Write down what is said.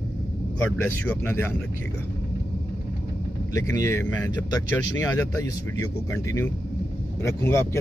God bless you, अपना ध्यान रखिएगा। लेकिन ये मैं जब तक चर्च नहीं आ जाता, इस वीडियो को कंटिन्यू रखूँगा आपके।